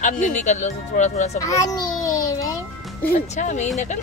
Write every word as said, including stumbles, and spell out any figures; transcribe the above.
अब नहीं कर लो थोड़ा थोड़ा सब लोग। अच्छा, मेरी नकल।